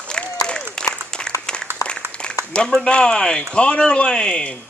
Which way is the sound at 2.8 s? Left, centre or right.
Centre.